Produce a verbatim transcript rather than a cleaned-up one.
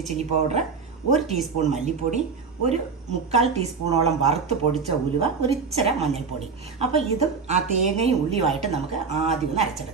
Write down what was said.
Chilli powder, ഒരു teaspoon മല്ലിപ്പൊടി, ഒരു മുക്കാൽ ടീസ്പൂണോളം വറുത്ത് പൊടിച്ച ഉലുവ, ഒരു ഇച്ചിരി മഞ്ഞൾപ്പൊടി. അപ്പോൾ ഇതും ആ തേങ്ങയും ഉള്ളിയുമായിട്ട് നമുക്ക് ആദ്യം ഒന്ന് അരച്ചെടുക്കാം.